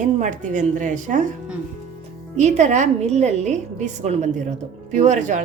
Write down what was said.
ಏನು ಮಾಡ್ತೀವಿ ಅಂದರೆ ಆಶಾ, ಈ ಥರ ಮಿಲ್ಲಲ್ಲಿ ಬೀಸ್ಕೊಂಡು ಬಂದಿರೋದು ಪ್ಯೂರ್ ಜೋಳ.